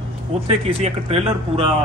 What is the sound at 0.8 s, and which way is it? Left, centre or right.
Speech, centre.